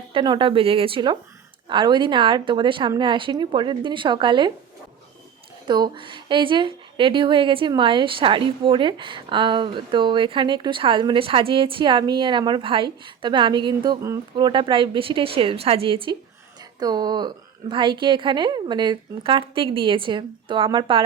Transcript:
আটটা 9টা বেজে গেছিলো। আর ওই দিন আর তোমাদের সামনে আসেনি। পরের দিন সকালে তো এই যে রেডি হয়ে গেছি মায়ের শাড়ি পরে। তো এখানে একটু মানে সাজিয়েছি আমি আর আমার ভাই, তবে আমি কিন্তু পুরোটা প্রায় বেশিটাই সাজিয়েছি। তো ভাইকে এখানে মানে কার্তিক দিয়েছে। তো আমার পাড়া।